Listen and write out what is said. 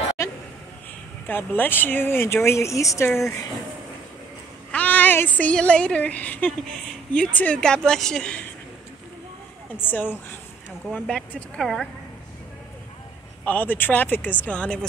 God bless you. Enjoy your Easter. Hi, see you later. You too. God bless you. And so I'm going back to the car. All the traffic is gone. It was